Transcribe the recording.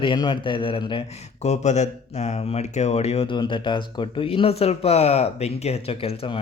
ಏನು ಮಾಡ್ತಾ ಇದ್ದಾರೆ ಅಂದರೆ, ಕೋಪದ ಮಡಿಕೆ ಒಡೆಯೋದು ಅಂತ ಟಾಸ್ಕ್ ಕೊಟ್ಟು ಇನ್ನೊಂದು ಸ್ವಲ್ಪ ಬೆಂಕಿ ಹಚ್ಚೋ ಕೆಲಸ.